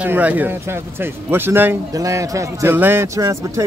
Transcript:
Right here. Land Transportation. What's your name? The Land Transportation. The Land Transportation.